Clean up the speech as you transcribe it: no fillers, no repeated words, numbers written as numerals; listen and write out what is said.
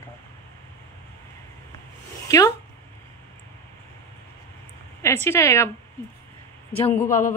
क्यों ऐसे रहेगा झंगू बाबा?